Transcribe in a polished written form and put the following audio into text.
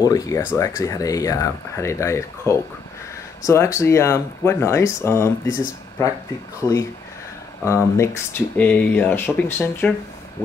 Water here, so I actually had a Diet Coke. So actually, quite nice. This is practically next to a shopping center.